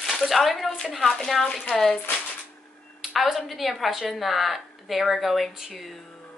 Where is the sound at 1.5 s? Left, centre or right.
Centre.